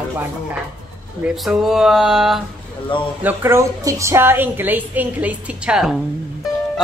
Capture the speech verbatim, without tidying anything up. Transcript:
បានមកខាងជំរាបសួរ Hello. លោកគ្រូ teacher English English teacher.